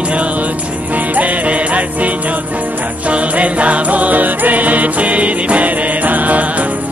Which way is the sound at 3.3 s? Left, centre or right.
Right.